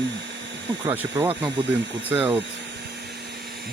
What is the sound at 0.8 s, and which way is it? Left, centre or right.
Speech, centre.